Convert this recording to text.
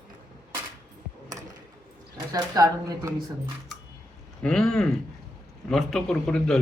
अशाच काढून घेते मी सगळं. मस्त कुरकुरीत झाले.